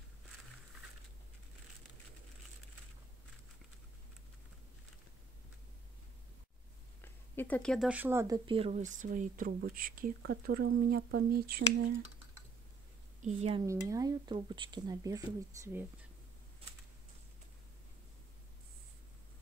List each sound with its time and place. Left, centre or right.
7.0 s speech: centre; by 11.4 s right
13.2 s speech: right
13.7 s speech: centre